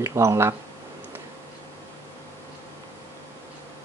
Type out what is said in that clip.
รองรับ